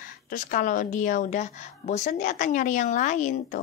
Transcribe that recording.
Terus kalau dia udah bosen, dia akan nyari yang lain tuh.